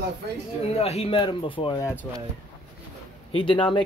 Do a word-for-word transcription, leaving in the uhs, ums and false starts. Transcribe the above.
That face, Jerry. No, he met him before, that's why. He did not make.